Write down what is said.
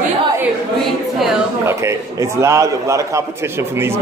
We are a retail. Okay, it's loud. There's a lot of competition from these.